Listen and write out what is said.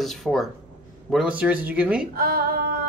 Is 4. What series did you give me?